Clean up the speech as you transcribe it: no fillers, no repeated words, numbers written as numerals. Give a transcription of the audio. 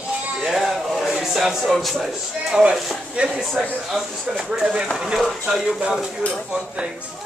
Yeah, oh, you sound so excited. All right, give me a second. I'm just going to grab him, and he'll tell you about a few of the fun things.